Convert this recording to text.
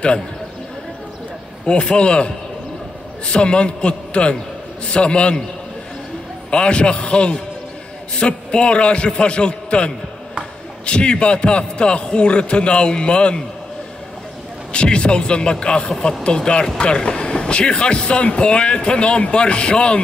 Дӕн. О, фӕлӕ цӕмӕн хъуыдтӕн, цӕмӕн? А зӕххыл 40 азы фӕзылдтӕн. Чи батавта хуры тынау мӕн? Чи цӕудзӕн мӕ къахы фӕдтыл дарддӕр? Чи хӕсдзӕн поэты ном бӕрзонд?